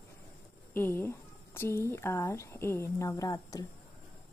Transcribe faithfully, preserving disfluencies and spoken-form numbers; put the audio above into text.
A T R A, Navratra.